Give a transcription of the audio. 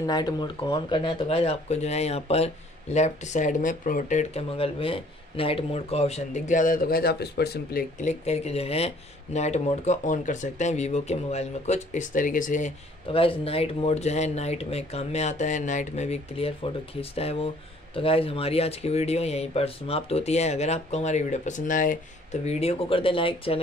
Night mode को on करना है तो गाइस आपको जो है यहाँ पर लेफ्ट साइड में प्रोटेक्ट के बगल में नाइट मोड का ऑप्शन दिख जाता है। तो गाइस आप इस पर सिंपली क्लिक करके जो है नाइट मोड को ऑन कर सकते हैं वीवो के मोबाइल में कुछ इस तरीके से। तो guys night mode जो है नाइट में काम में आता है, नाइट में भी क्लियर फ़ोटो खींचता है वो। तो गाइस हमारी आज की वीडियो यहीं पर समाप्त होती है। अगर आपको हमारी वीडियो पसंद आए तो वीडियो को कर दें लाइक, चैनल।